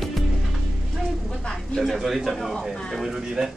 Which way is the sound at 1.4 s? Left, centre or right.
Centre.